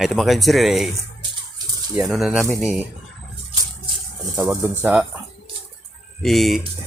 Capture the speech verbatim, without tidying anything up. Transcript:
Ito mga ka-engineer, eh, i-ano na namin eh, ano tawag dun sa i.